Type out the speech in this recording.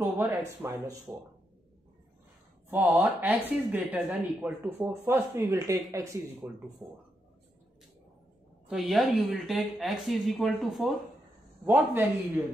Over x minus 4. For x is greater than equal to 4, first we will take x is equal to 4. So here you will take x is equal to 4. What value you